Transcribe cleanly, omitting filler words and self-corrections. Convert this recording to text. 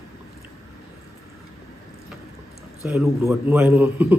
ใส่ลูกโดดหน่วยหนึ่ง